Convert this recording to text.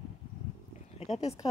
I got this